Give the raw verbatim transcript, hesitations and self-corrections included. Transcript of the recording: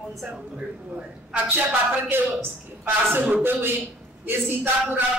कौन सा अक्षय पात्र के पास से होते हुए ये सीतापुरा।